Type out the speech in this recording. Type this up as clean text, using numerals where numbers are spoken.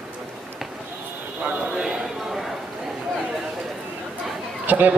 Chakri.